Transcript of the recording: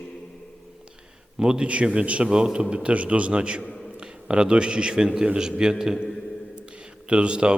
Modlić się więc trzeba o to, by też doznać radości świętej Elżbiety, która została